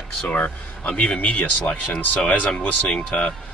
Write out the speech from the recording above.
Or even media selections. So as I'm listening to